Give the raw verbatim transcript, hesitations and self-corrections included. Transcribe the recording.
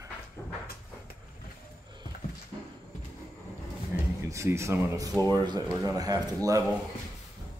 Here you can see some of the floors that we're gonna have to level.